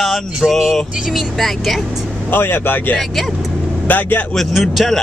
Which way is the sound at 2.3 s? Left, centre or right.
Left.